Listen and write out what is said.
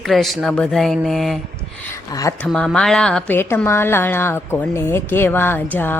કૃષ્ણ બધાયને. હાથમાં માળા, પેટમાં લાળા, કોને કેવા જા.